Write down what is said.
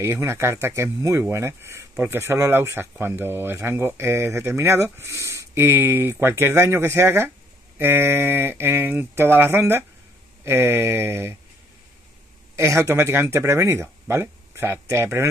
Y es una carta que es muy buena porque solo la usas cuando el rango es determinado y cualquier daño que se haga en toda la ronda es automáticamente prevenido, ¿vale? O sea, te previene.